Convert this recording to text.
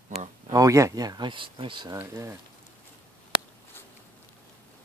Well, Oh, yeah, I saw it, yeah.